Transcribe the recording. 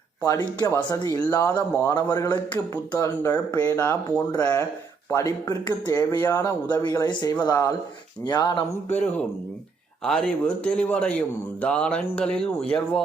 படிக்க வசதி இல்லாத மாணவர்களுக்கு புத்தகங்கள், பேனா போன்ற படிப்பிற்கு தேவையான உதவிகளை செய்வதால் ஞானம் பெருகும், அறிவு தெளிவடையும், தானங்களில் உயர்வான.